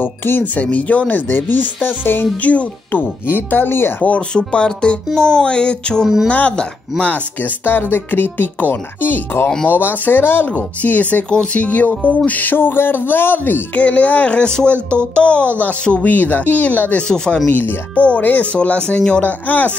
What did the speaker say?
15 millones de vistas en YouTube. Y Thalía, por su parte, no ha hecho nada más que estar de criticona. ¿Y cómo va a hacer algo si se consiguió un sugar daddy que le ha resuelto toda su vida y la de su familia? Por eso la señora hace